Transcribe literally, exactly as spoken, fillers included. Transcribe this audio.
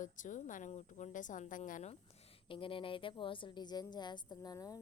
వచ్చు మనం కుట్టుకుంటే సొంతంగాను. ఇంకా నేనైతే పూసలు డిజైన్ చేస్తున్నాను.